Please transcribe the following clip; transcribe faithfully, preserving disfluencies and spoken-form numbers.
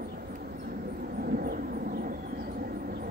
(no speech)